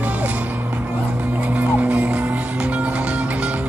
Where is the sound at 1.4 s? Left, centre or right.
Right.